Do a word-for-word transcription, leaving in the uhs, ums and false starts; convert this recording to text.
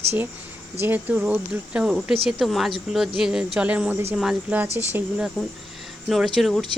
যেহেতু রোদ্দুরটা উঠেছে, তো মাছগুলো যে জলের মধ্যে যে মাছগুলো আছে সেগুলো এখন নড়ে চড়ে উঠছে।